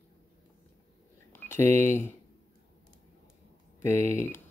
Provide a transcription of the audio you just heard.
T, B.